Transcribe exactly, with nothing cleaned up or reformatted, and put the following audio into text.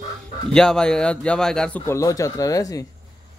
Ya va a llegar, ya va a llegar su colocha otra vez y...